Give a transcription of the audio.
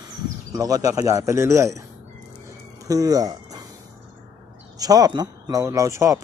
เราก็จะขยายไปเรื่อยๆ เพื่อ ชอบเนาะเราชอบ